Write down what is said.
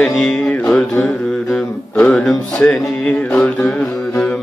Seni öldürürüm, ölüm seni öldürürüm.